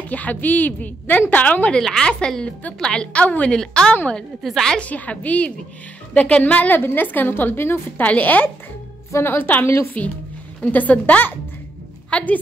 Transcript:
يا حبيبي، ده انت عمر العسل اللي بتطلع الأول القمر، ما تزعلش يا حبيبي. ده كان مقلب الناس كانوا طالبينه في التعليقات، فأنا قلت اعمله فيه. انت صدقت؟ حد؟